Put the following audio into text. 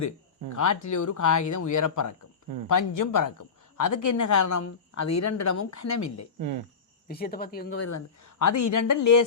காற்றிலே ஒரு காகிதம் உயர பறக்கும், பஞ்சும் பறக்கும். அதுக்கு என்ன காரணம்? அது இரண்டிடமும் கனமில்லை. விஷயத்தை பற்றி எங்கே வருது? அது இரண்டும்.